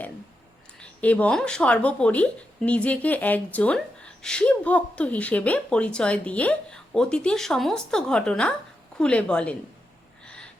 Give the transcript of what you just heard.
এবং সর্বোপরি নিজেকে একজন শিবভক্ত হিসেবে পরিচয় দিয়ে অতীতের সমস্ত ঘটনা খুলে বলেন।